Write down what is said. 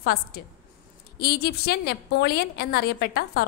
First. Egyptian Napoleon എന്നറിയപ്പെട്ട Pharaoh.